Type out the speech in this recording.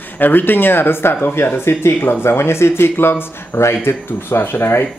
Everything you have to start off, you have to say take logs. And when you say take logs, write it too. So I should write.